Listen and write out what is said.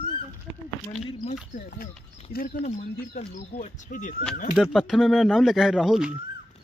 मंदिर मस्त है ना, इधर का ना मंदिर का लोगो अच्छा ही देता है ना। इधर पत्थर में मेरा नाम लिखा है राहुल।